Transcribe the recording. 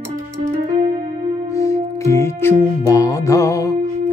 কিছু বাধা।